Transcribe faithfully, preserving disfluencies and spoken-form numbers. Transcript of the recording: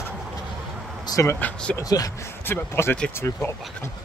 Something, something positive to report back on.